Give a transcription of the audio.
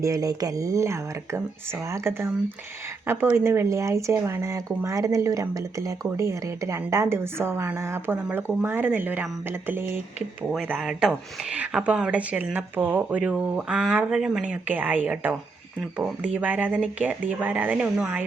വീഡിയോയിലേക്ക് എല്ലാവർക്കും സ്വാഗതം. അപ്പോൾ ഇന്ന് വെള്ളിയാഴ്ചയുമാണ്. കുമാരനെല്ലൂർ അമ്പലത്തിലെ കൊടിയേറിയിട്ട് രണ്ടാം ദിവസവുമാണ്. അപ്പോൾ നമ്മൾ കുമാരനെല്ലൂർ അമ്പലത്തിലേക്ക് പോയതാണ് കേട്ടോ. അപ്പോൾ അവിടെ ചെന്നപ്പോൾ ഒരു 6:30 മണിയൊക്കെ ആയി കേട്ടോ. അപ്പോൾ ദീപാരാധന ഒന്നും ആയി.